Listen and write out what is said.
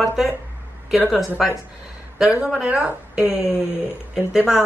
Aparte, quiero que lo sepáis. De la misma manera, el tema.